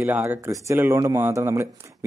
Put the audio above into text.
ആകെ ക്രിസ്റ്റൽ ഉള്ളതുകൊണ്ട് മാത്രം നമ്മൾ.